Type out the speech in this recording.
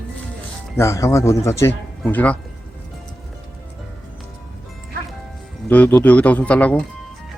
야, 형한테 오줌 쌌지? 동식아? 너도 여기다 오줌 쌀라고?